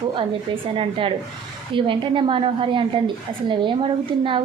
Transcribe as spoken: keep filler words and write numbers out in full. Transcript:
అని చెప్పేసి అని అంటాడు. ఇక వెంటనే మనోహరి అంటుంది, అసలు నువ్వేం అడుగుతున్నావు?